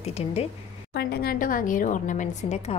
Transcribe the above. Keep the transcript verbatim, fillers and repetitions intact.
എടുത്തിട്ടുണ്ട്. പണ്ടെങ്ങാണ്ട് വാങ്ങിയൊരു ഓർണമെൻറ്റ്സിന്റെ.